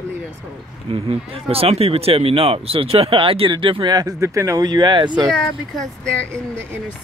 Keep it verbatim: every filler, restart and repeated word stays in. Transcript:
Believe there's hope. Mm-hmm. But some people tell me no. So try, I get a different answer depending on who you ask. So. Yeah, because they're in the inner